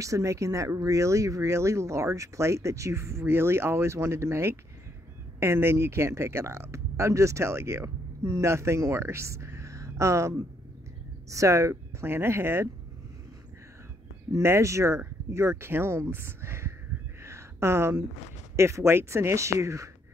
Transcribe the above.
Than making that really, really large plate that you've really always wanted to make, and then you can't pick it up. I'm just telling you, nothing worse. So plan ahead, measure your kilns. If weight's an issue,